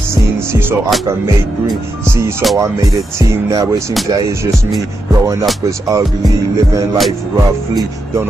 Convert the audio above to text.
Scene, see so I can make green. See, so I made a team. Now it seems that it's just me. Growing up was ugly, living life roughly. Don't